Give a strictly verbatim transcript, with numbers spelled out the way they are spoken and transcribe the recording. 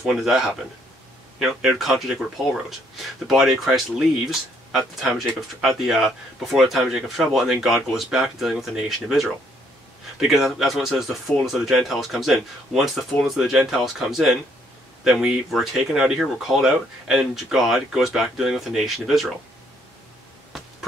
When does that happen? You know, it would contradict what Paul wrote. The body of Christ leaves at the time of Jacob, at the uh, before the time of Jacob's trouble, and then God goes back to dealing with the nation of Israel. Because that's when it says the fullness of the Gentiles comes in. Once the fullness of the Gentiles comes in, then we, we're taken out of here, we're called out, and God goes back to dealing with the nation of Israel.